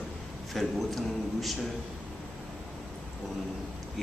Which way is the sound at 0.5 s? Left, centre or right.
Centre.